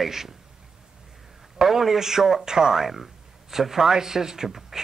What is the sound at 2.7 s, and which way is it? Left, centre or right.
Speech, centre.